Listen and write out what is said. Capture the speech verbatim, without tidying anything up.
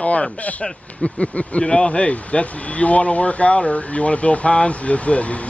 Arms. You know, hey, that's, you want to work out or you want to build ponds, that's it. You